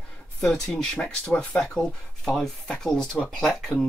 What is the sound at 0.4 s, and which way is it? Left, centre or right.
Speech, centre.